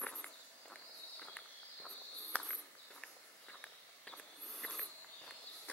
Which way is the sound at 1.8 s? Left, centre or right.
Centre.